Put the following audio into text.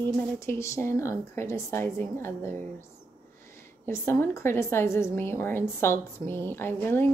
Meditation on criticizing others. If someone criticizes me or insults me, I willingly